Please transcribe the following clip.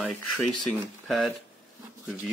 My tracing pad review.